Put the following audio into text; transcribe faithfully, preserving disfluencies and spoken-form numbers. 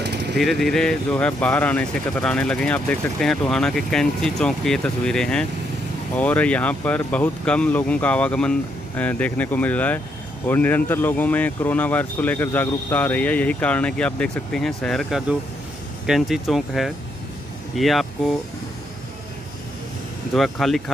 धीरे धीरे जो है बाहर आने से कतराने लगे हैं। आप देख सकते हैं टोहाना के कैंची चौक की ये तस्वीरें हैं और यहाँ पर बहुत कम लोगों का आवागमन देखने को मिल रहा है और निरंतर लोगों में कोरोना वायरस को लेकर जागरूकता आ रही है। यही कारण है कि आप देख सकते हैं शहर का जो कैंची चौक है ये आपको जो है खाली खाली।